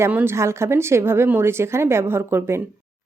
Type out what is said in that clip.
যেমন ঝাল খাবেন সেইভাবে মরিচ এখানে ব্যবহার করবেন।